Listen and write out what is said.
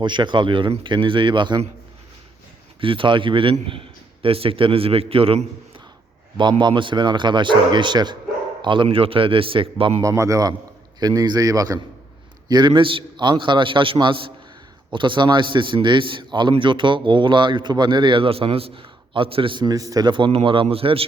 Hoşça kalıyorum. Kendinize iyi bakın. Bizi takip edin. Desteklerinizi bekliyorum. Bambam'ı seven arkadaşlar, gençler. Alımcı Oto'ya destek. Bambam'a devam. Kendinize iyi bakın. Yerimiz Ankara Şaşmaz. Otosanayi sitesindeyiz. Alımcı Oto, Google'a, YouTube'a nereye yazarsanız adresimiz, telefon numaramız, her şey.